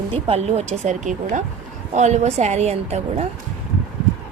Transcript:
పళ్ళు వచ్చేసరికి కూడా ఆల్ ఓవర్ శారీ అంతా కూడా.